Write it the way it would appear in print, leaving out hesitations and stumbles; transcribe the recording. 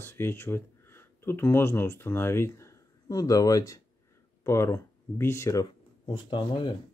Подсвечивает. Тут можно установить, ну давайте пару бисеров установим.